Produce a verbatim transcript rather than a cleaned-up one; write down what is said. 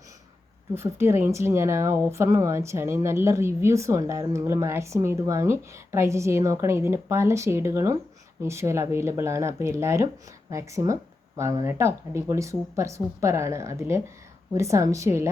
To fifty റേഞ്ചിൽ ഞാൻ ആ ഓഫറിന് വാങ്ങിച്ചാണ്. നല്ല റിവ്യൂസും ഉണ്ടായിരുന്നു. നിങ്ങൾ മാക്സിമം ഇത് വാങ്ങി ട്രൈ ചെയ്ത് നോക്കണം. ഇതിന് പല ഷെയ്ഡുകളും മീഷോയിൽ അവൈലബിൾ ആണ്. അപ്പോൾ എല്ലാവരും മാക്സിമം വാങ്ങണം കേട്ടോ. അടിപൊളി സൂപ്പർ സൂപ്പറാണ്, അതിൽ ഒരു സംശയമില്ല.